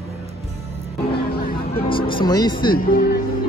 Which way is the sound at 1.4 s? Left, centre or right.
Left.